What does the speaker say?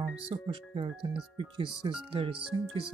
Kanalımıza hoş geldiniz. Bu kez sizler için.